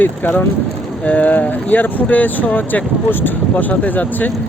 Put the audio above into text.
কারণ এয়ারপোর্টে সহ চেকপোস্ট বসাতে যাচ্ছে।